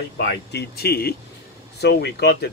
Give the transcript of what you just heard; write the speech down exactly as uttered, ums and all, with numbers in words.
by dt. So we got the